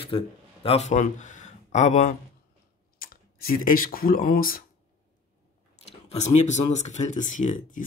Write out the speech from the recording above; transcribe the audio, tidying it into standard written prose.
Davon, aber sieht echt cool aus. Was mir besonders gefällt, ist hier.